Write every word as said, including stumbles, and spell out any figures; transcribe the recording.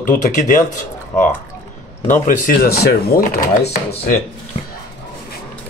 Produto aqui dentro, ó. Não precisa ser muito, mas se você